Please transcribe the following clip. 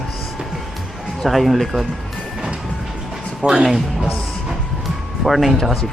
Tsaka yung likod. So 4.9 plus. 4.9 tsaka 6.